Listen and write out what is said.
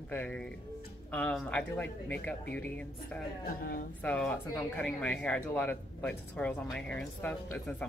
But I do like makeup, beauty and stuff. So since I'm cutting my hair, I do a lot of like tutorials on my hair and stuff. But since I'm